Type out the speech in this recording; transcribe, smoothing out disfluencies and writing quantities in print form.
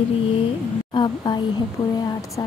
ये अब आई है पूरे 8 साल।